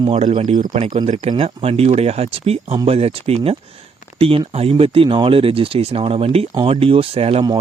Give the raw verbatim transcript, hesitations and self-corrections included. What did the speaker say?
Model வண்டி விற்பனைக்கு வந்திருக்குங்க. வண்டியுடைய ஹெச்பி ஐம்பது ஹெச்பிங்க. டிஎன் ஐம்பத்தி நாலு ரெஜிஸ்ட்ரேஷன் ஆன வண்டி. ஆர்டிஓ சேலம்.